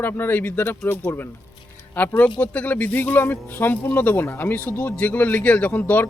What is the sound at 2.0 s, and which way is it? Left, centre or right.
Speech, left.